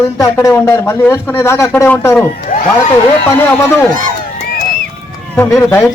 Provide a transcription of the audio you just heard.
వదిలితే అక్కడే ఉండాలి, మళ్ళీ వేసుకునేదాకా అక్కడే ఉంటారు, వాళ్ళతో ఏ పని అవ్వదు. సో మీరు దయచేసి.